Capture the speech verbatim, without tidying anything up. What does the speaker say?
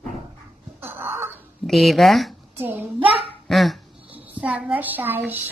Deva Deva. Ah. Sarvashai.